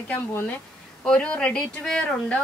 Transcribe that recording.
പോകുന്നത് ഒരു ready to wear ഉണ്ട്.